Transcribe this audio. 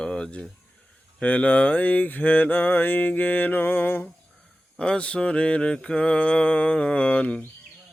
হেলাই খেলাই গেল আসরের কাল।